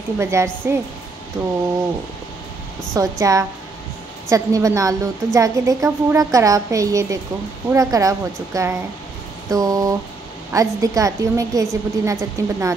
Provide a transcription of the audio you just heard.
थी बाज़ार से, तो सोचा चटनी बना लूँ, तो जाके देखा पूरा ख़राब है। ये देखो पूरा ख़राब हो चुका है। तो आज दिखाती हूँ मैं कैसे पुदीना चटनी बना।